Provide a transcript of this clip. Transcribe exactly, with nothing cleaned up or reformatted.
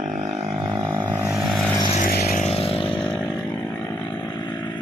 (no speech)